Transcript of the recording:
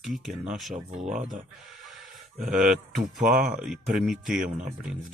Наскільки наша влада тупа і примітивна, блін.